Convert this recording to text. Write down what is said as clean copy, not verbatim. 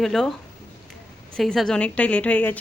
হলো, সেই হিসাবে অনেকটাই লেট হয়ে গেছে।